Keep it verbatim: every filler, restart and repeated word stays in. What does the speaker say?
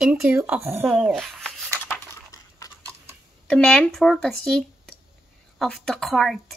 Into a hole. The man pulled the seat of the cart.